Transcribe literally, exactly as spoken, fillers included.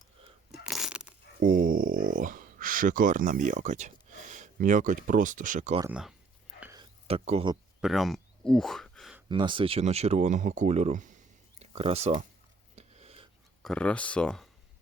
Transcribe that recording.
О, шикарна м'якоть. М'якоть просто шикарна. Такого прям ух, насичено червоного кольору. Краса. Краса.